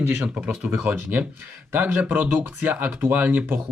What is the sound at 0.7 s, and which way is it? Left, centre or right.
Speech, centre.